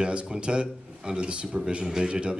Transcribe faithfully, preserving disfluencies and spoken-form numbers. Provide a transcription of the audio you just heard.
Jazz Quintet under the supervision of A J W.